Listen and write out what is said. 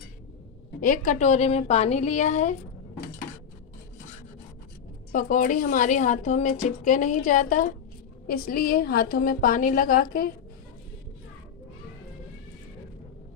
एक कटोरे में पानी लिया है। पकौड़ी हमारे हाथों में चिपके नहीं जाता, इसलिए हाथों में पानी लगा के।